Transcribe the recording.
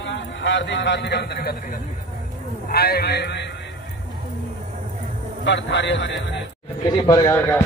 हार्दिक हार्दिक अभिनंदन करते हैं। आए हुए बरधारियों से किसी प्रकार का।